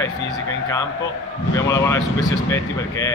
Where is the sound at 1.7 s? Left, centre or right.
Centre.